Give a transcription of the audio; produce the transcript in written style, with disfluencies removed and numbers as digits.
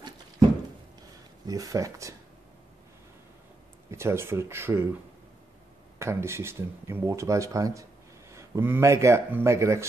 The effect it has for a true candy system in water-based paint. We're mega, mega